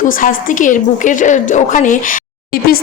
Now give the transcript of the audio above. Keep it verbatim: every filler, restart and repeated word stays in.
স্বাস্তিকের বুকের ওখানে।